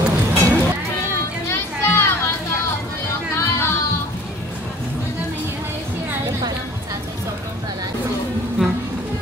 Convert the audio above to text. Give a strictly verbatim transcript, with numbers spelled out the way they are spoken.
Hmm.